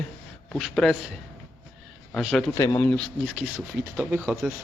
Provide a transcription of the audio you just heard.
Push pressy. A że tutaj mam niski sufit, to wychodzę.